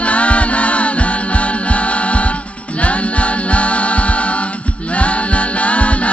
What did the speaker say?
La la la la la la la la la la.